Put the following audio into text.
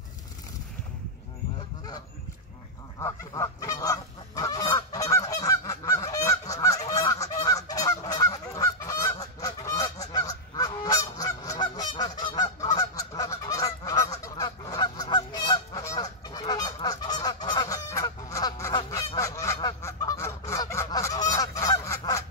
(no speech)